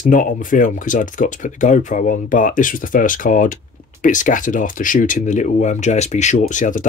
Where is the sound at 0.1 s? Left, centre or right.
Left.